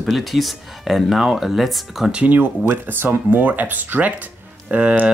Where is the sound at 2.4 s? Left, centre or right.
Right.